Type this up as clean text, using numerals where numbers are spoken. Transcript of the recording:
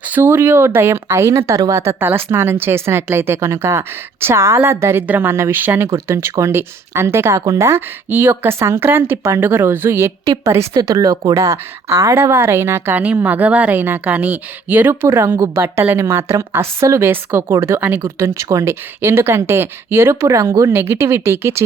సూర్యోదయం అయిన తరువాత తలస్నానం చేసినట్లయితే కనుక చాలా దరిద్రం అన్న విషయాన్ని గుర్తుంచుకోండి. అంతేకాకుండా ఈ యొక్క సంక్రాంతి పండుగ రోజు ఎట్టి పరిస్థితుల్లో కూడా ఆడవారైనా కానీ మగవారైనా కానీ ఎరుపు రంగు బట్టలని మాత్రం అస్సలు వేసుకోకూడదు అని గుర్తుంచుకోండి. ఎందుకంటే ఎరుపు రంగు నెగిటివిటీకి